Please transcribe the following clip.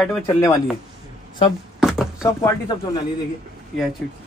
आइटमें चलने वाली है, सब क्वालिटी सब चलने वाली है। देखिए ये चीज।